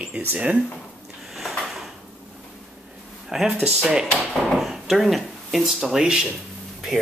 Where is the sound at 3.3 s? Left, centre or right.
Centre.